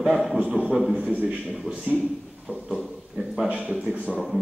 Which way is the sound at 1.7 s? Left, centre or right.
Right.